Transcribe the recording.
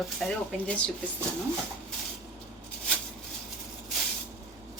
ఒకసారి ఓపెన్ చేసి చూపిస్తాను.